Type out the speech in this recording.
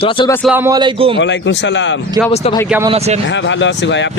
তো রাসেল ভাই আসসালামু আলাইকুম। ওয়ালাইকুম সালাম। কি অবস্থা ভাই, কেমন আছেন? হ্যাঁ ভালো আছি ভাই, আপনি?